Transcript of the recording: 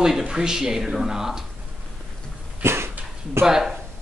Depreciated or not. But